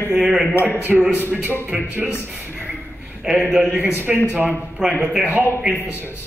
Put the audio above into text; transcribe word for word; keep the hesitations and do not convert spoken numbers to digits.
There and like tourists, we took pictures. And uh, you can spend time praying. But their whole emphasis.